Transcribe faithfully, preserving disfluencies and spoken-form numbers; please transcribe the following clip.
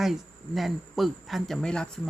แน่นปึกท่านจะไม่รับสมัคร